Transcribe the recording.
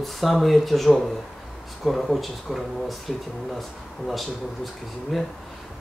Самые тяжелые. Скоро, очень скоро мы вас встретим у нас, в нашей белорусской земле.